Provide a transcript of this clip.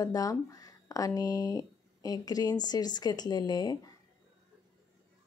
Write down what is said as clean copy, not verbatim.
बदाम आणि हे ग्रीन सीड्स घेतलेले.